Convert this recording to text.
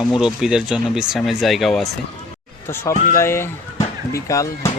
মুরব্বীদের জন্য বিশ্রামের জায়গাও আছে। তো সব মিলায়ে বিকাল।